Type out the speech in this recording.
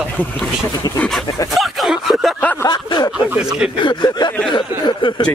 Fuck off! I'm just kidding.